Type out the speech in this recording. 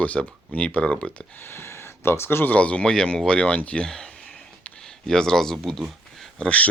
Б в ній переробити. Так, скажу зразу, в моєму варіанті я зразу буду розширювати.